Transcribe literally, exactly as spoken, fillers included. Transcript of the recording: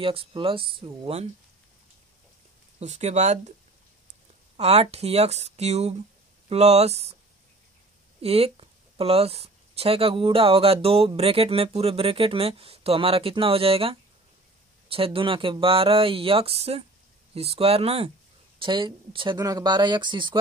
X plus one. उसके बाद आठ x cube plus एक प्लस छः का गुणा होगा दो ब्रैकेट में, पूरे ब्रैकेट में, तो हमारा कितना हो जाएगा छः दूना के बारह यक्स स्क्वायर ना, छः छः दूना के बारह यक्स स्क्वायर।